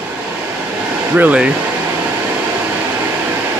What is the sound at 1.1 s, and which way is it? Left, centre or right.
Speech, centre.